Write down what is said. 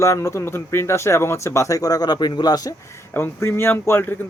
নতুন নতুন প্রিন্ট আসে এবং হচ্ছে বাছাই করা করা প্রিন্টগুলো আসে এবং প্রিমিয়াম কোয়ালিটির কিন্তু।